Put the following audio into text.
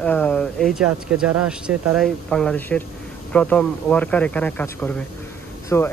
এই যে আজকে যারা আসছে তারাই বাংলাদেশের প্রথম ওয়ার্কার এখানে কাজ করবে। সো।